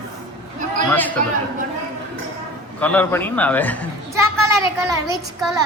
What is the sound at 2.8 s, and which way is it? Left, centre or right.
A man's voice, centre.